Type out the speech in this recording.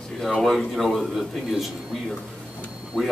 Yeah, well, you know, the thing is we